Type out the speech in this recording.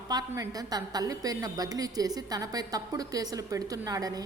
అపార్ట్మెంట్ను తన తల్లి పేరున బదిలీ చేసి తనపై తప్పుడు కేసులు పెడుతున్నాడని.